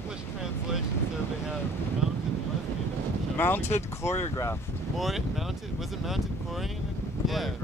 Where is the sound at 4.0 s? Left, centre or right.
Left.